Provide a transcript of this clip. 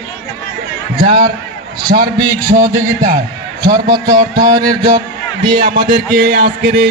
যার সার্বিক সহযোগিতায় সর্বোচ্চ অর্থায়নের দিয়ে আমাদেরকে আজকের এই।